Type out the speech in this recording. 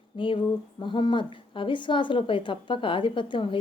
నీవు ముహమ్మద్ అవిశ్వాసులపై తప్పక ఆధిపత్యం.